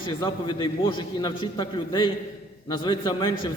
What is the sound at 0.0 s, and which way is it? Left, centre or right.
A man's voice, centre.